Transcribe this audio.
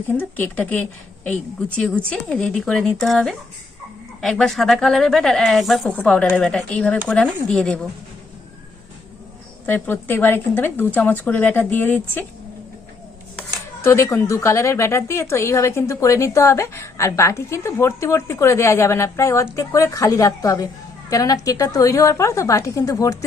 কিন্তু কেকটাকে এই গুছিয়ে গুছিয়ে রেডি করে নিতে হবে। একবার সাদা কালারের ব্যাটার আর একবার কোকো পাউডারের ব্যাটার, এইভাবে করে আমি দিয়ে দেব। তবে প্রত্যেকবারে কিন্তু আমি 2 চামচ করে ব্যাটার দিয়ে দিচ্ছি। তো দেখুন, দু কালারের ব্যাটার দিয়ে তো এইভাবে কিন্তু করে নিতে হবে। আর বাটি কিন্তু ভর্তি ভর্তি করে দেওয়া যাবে না, প্রায় অর্ধেক করে খালি রাখতে হবে, কেননা কেকটা তৈরি হওয়ার পর তো বাটি কিন্তু ভর্তি।